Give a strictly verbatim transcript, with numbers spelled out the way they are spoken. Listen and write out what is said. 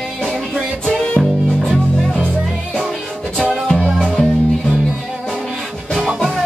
Pretend to feel the same. Then turn around and leave again. But